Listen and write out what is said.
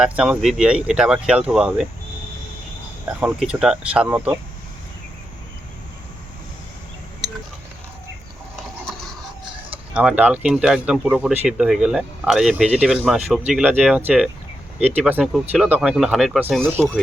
এক চামচ দিয়ে দিয়াই, এটা আবার খেয়াল থোয়া হবে। এখন কিছুটা স্বাদ মতো। আমার ডাল কিন্তু একদম পুরোপুরি সিদ্ধ হয়ে গেলে, আর এই যে ভেজিটেবল মানে সবজিগুলো যে হচ্ছে 80% কুক ছিল, তখন কিন্তু 100% কিন্তু কুক হয়ে।